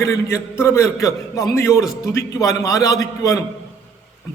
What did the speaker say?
എത്ര പേർക്ക് നന്ദിയോട് സ്തുതിക്കുവാനും ആരാധിക്കുവാനും.